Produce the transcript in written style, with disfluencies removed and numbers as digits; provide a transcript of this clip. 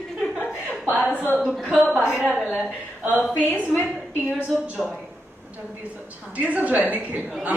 फार असं दुःख बाहेर आलेलं आहे. Face with tears of joy, म्हणजे अगदी असं छान. Tears of Joy, Nikhil.